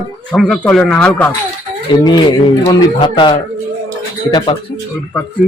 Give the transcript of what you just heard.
সংসার চলে না, হালকা। এমনি এই প্রতিবন্ধী ভাতা এটা পাচ্ছেন? ওই পাচ্ছি।